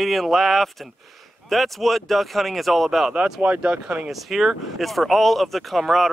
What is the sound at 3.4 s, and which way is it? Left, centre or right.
Speech, right.